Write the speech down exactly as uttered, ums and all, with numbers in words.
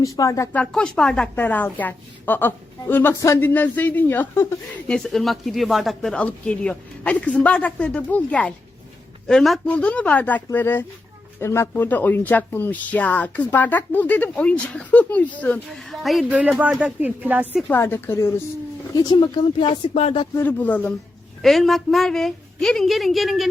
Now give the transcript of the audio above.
Bardaklar, koş bardakları al gel. Aa, Irmak sen dinlenseydin ya. Neyse, Irmak gidiyor bardakları alıp geliyor. Hadi kızım, bardakları da bul gel. Irmak, buldun mu bardakları? Irmak burada oyuncak bulmuş ya. Kız bardak bul dedim, oyuncak bulmuşsun. Hayır, böyle bardak değil, plastik bardak arıyoruz. Geçin bakalım, plastik bardakları bulalım. Irmak, Merve, gelin gelin gelin gelin.